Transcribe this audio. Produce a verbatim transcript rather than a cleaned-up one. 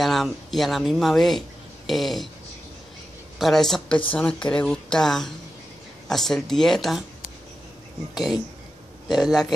A la, y a la misma vez, eh, para esas personas que les gusta hacer dieta, ok, de verdad que.